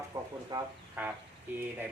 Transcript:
ขอบคุณครับ ครับที่ได้